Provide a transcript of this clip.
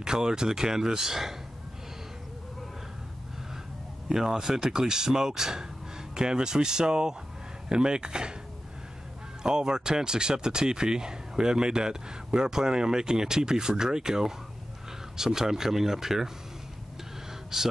Color to the canvas. You know, authentically smoked canvas. We sew and make all of our tents except the teepee. We had made that. We are planning on making a teepee for Drayko sometime coming up here.